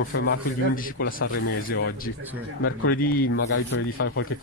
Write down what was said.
Confermato gli 11 con la Sanremese oggi. Sì. Mercoledì magari per di fare qualche